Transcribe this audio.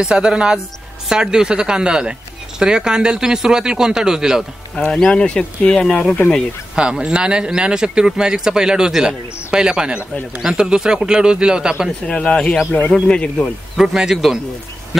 साधारण आज 60 दिवसाचा कांदा झालाय, तर या कांद्याला तुम्ही सुरुवातीला कोणता डोस दिला होता? ज्ञानशक्ती आणि रूट मॅजिक. हा, म्हणजे ज्ञानशक्ती रूट मॅजिकचा पहिला डोस दिला पहिल्या पाण्याला. पहिल्या पाण्याला. नंतर दुसरा कुठला डोस दिला होता आपण? दुसऱ्याला ही आपलं route magic 2. Route magic 2.